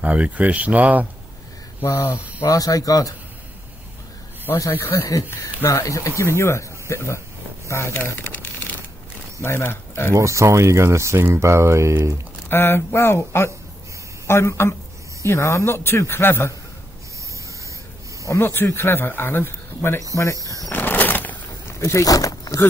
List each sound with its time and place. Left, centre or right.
0.0 s speech: right
1.8 s speech: left
2.4 s speech: left
4.6 s speech: left
5.0 s speech: left
8.3 s shuffling cards: left
9.4 s speech: left
10.1 s speech: right
12.4 s speech: left
18.4 s a man's voice: left
20.7 s a sound: left
21.6 s a sound: left
22.0 s a sound: left